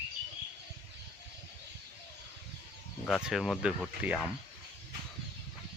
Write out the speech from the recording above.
গাছের মধ্যে ভর্তি আম।